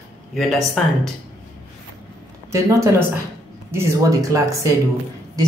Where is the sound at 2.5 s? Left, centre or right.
Centre.